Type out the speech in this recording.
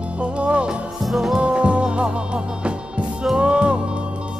Oh, so hard, so.